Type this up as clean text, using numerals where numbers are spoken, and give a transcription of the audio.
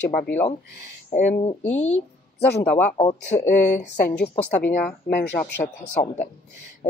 Babilon i zażądała od sędziów postawienia męża przed sądem.